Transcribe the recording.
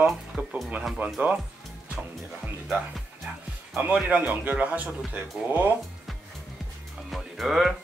끝부분 한 번 더 정리를 합니다. 자, 앞머리랑 연결을 하셔도 되고 앞머리를